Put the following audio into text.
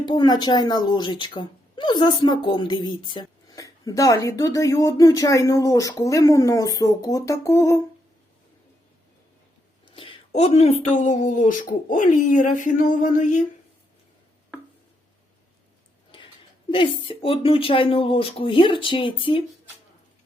Повна чайна ложечка. Ну, за смаком дивіться. Далі додаю 1 чайну ложку лимонного соку отакого, 1 столову ложку олії рафінованої, десь 1 чайну ложку гірчиці.